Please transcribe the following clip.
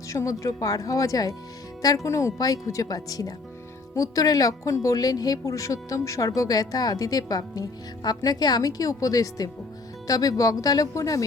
সমুদ্র পার হওয়া যায় তার কোনো উপায় খুঁজে পাচ্ছি না। উত্তরে লক্ষণ বললেন, হে পুরুষোত্তম সর্বজ্ঞাতা আদিদেব আপনি, আপনাকে আমি কি উপদেশ দেব? তবে বগদালব্য নামে